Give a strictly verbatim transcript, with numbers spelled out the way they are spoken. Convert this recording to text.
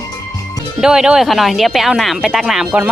โดยโดยค่ะหน่อยเดี๋ยวไปเอาน้ำไปตักน้ำก่อน.